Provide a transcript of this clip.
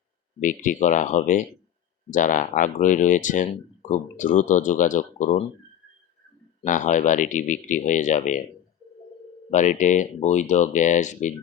বিক্রি করা হবে। যারা আগ্রহী রয়েছেন খুব দ্রুত যোগাযোগ করুন, না হয় বাড়িটি বিক্রি হয়ে যাবে। বাড়িতে বৈধ গ্যাস, বিদ্যুৎ।